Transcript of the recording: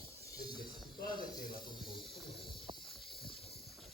그래서 이제 같이 써야 될 때가 좀 더 편해요.